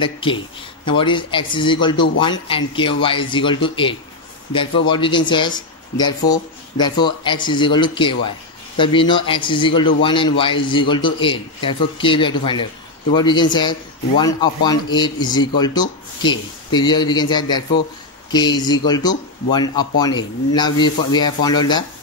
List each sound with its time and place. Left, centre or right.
0.0 s a man's voice: centre